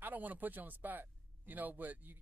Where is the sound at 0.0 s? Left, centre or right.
Right.